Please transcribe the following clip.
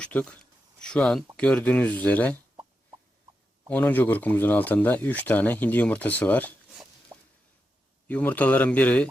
Şu an gördüğünüz üzere 10. Gurkumuzun altında 3 tane hindi yumurtası var. Yumurtaların biri